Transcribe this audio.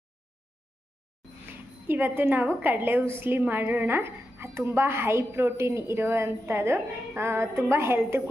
ಇವತ್ತು ನಾವು ಕಡಲೆ ಉಸ್ಲಿ ಮಾಡೋಣ. ತುಂಬ ಹೈ ಪ್ರೋಟೀನ್ ಇರುವಂಥದ್ದು, ತುಂಬ ಹೆಲ್ತ್.